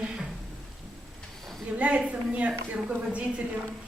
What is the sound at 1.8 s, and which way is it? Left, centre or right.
A woman's voice, right.